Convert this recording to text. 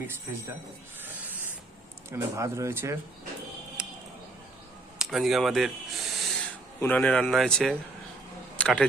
Mix ভেজটা, এখানে ভাত রয়েছে। আজকে আমাদের উনানে রান্না হয়েছে কাঠের।